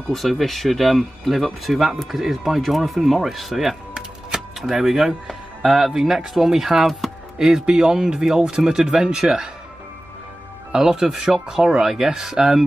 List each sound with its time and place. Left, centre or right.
0.1 s speech: centre; by 9.5 s right
10.8 s speech: centre